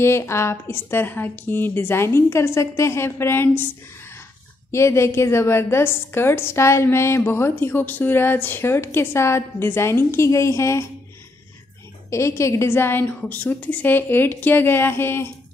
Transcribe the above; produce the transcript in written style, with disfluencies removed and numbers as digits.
ये आप इस तरह की डिज़ाइनिंग कर सकते हैं फ्रेंड्स। ये देखिए, ज़बरदस्त स्कर्ट स्टाइल में बहुत ही खूबसूरत शर्ट के साथ डिज़ाइनिंग की गई है। एक एक डिज़ाइन खूबसूरती से ऐड किया गया है।